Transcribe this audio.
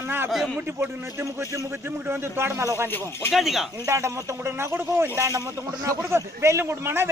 அப்படியே முட்டி போட்டுக்கணும், திமுக்கு திமுக்கு திமுக்கிட்டு வந்து தோட மேல உட்காந்துக்கும். உட்காந்துக்கோ. இந்தாண்ட மொத்தம் கொடுனா கொடுக்கும், இந்தாண்ட மொத்தம் கொடுனா கொடுக்கும், வெள்ளம் கொடுமானா.